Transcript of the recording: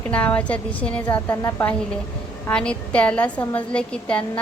नावाच्या दिशेने जाताना पाहिले आणि त्याला समजले की त्यांना.